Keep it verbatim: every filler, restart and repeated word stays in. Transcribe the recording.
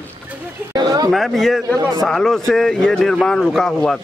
Ma'am, ये सालों से ये निर्माण रुका हुआ।